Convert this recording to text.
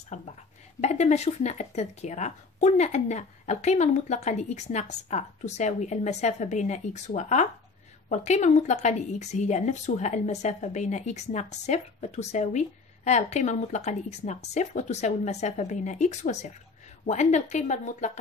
4. بعدما شفنا التذكرة قلنا أن القيمة المطلقة ل x ناقص a تساوي المسافة بين x و a، والقيمة المطلقة ل x هي نفسها المسافة بين x ناقص 0 وتساوي القيمة المطلقة ل x ناقص 0 وتساوي المسافة بين x و0، وأن القيمة المطلقة.